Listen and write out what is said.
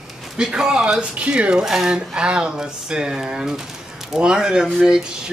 Because Q and Allison wanted to make sure.